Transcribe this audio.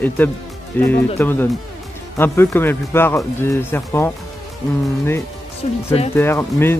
Et t'abandonne. Un peu comme la plupart des serpents, on est solitaire, mais